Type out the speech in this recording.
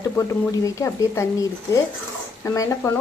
போட்டு மூடி வைக்க அப்படியே தண்ணி இருக்குது. நம்ம என்ன பண்ணுவோம்?